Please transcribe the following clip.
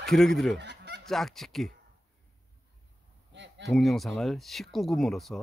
기러기들의 짝짓기 동영상을 19금으로서.